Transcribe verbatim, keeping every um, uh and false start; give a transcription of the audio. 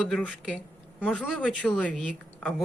Подружки, можливо, чоловік або.